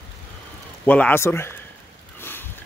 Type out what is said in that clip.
Wal Asr.